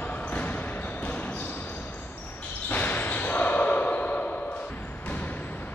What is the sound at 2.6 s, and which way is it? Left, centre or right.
Basketball bounce, left.